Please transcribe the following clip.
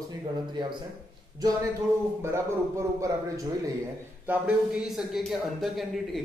ગણતરી આવશે. જો આને થોડું બરાબર ઉપર ઉપર આપણે જોઈ લઈએ તો આપણે એવું કહી શકીએ કે અંતઃકેન્દ્રિત.